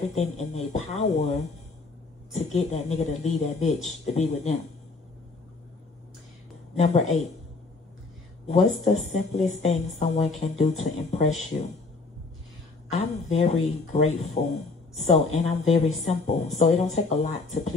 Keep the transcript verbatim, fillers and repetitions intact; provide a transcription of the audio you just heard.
Everything in their power to get that nigga to leave that bitch to be with them. Number eight, what's the simplest thing someone can do to impress you? I'm very grateful. So, and I'm very simple. So it don't take a lot to please.